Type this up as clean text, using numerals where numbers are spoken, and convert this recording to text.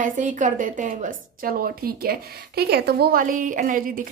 ऐसे ही कर देते हैं बस, चलो ठीक है, ठीक है। तो वो वाली एनर्जी दिख।